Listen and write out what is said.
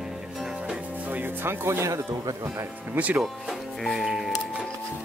なんかね、そういう参考になる動画ではないですね。むしろ、